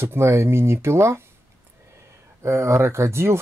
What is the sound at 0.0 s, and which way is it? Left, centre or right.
Speech, right.